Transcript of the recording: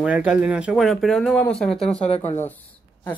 El alcalde de Nueva York. Bueno, pero no vamos a meternos ahora con los